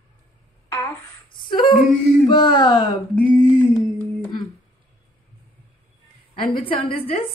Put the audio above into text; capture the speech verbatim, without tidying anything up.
F. Superb. Mm. And which sound is this?